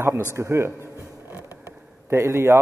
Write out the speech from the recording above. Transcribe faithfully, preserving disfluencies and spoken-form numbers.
Haben es gehört. Der Elia.